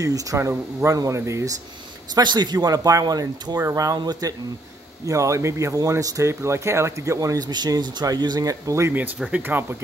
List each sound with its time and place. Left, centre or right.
0.0 s speech: right
2.1 s speech: right
5.0 s speech: right
9.3 s speech: right